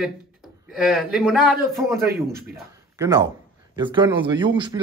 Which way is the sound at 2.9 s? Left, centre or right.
Centre.